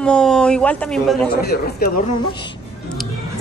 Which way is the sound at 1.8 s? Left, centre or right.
Left.